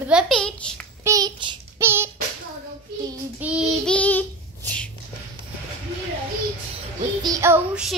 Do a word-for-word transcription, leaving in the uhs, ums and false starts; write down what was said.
The beach, beach, beach, B, B, beach. With the ocean.